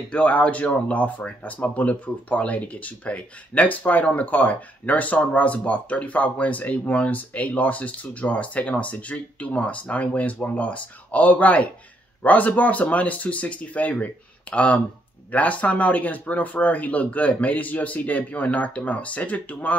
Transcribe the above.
Bill Algeo and Loughran. That's my bulletproof parlay to get you paid. Next fight on the card, Nursan Radzhabov, 35 wins, 8 wins, 8 losses, 2 draws. Taking on Cedric Dumas, 9 wins, 1 loss. All right. Radzhabov's a minus 260 favorite. Last time out against Bruno Ferreira, he looked good. Made his UFC debut and knocked him out. Cedric Dumas